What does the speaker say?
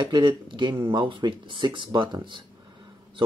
Backlit gaming mouse with 6 buttons. So